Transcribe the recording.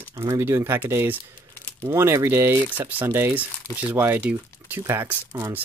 I'm going to be doing Packadays one every day except Sundays, which is why I do 2 packs on